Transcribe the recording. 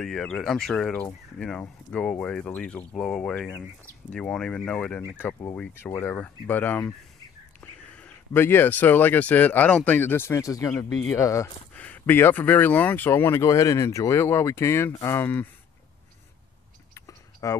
Yeah, but I'm sure it'll, you know, go away. The leaves will blow away and you won't even know it in a couple of weeks or whatever. But yeah, so like I said, I don't think that this fence is going to be up for very long. So I want to go ahead and enjoy it while we can.